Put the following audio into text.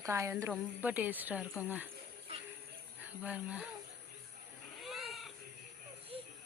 காய் வந்து ரொம்ப டேஸ்ட்டாக இருக்குங்க. பாருங்க.